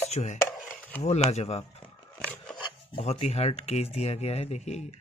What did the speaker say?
जो है वो लाजवाब, बहुत ही हार्ड केस दिया गया है। देखिए।